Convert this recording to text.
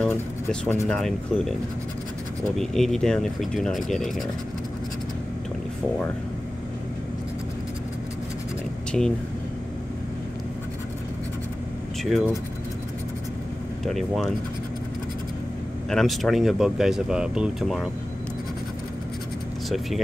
This one not included. We'll be 80 down if we do not get it here. 24, 19, 2, 31. And I'm starting a book, guys, of blue tomorrow. So if you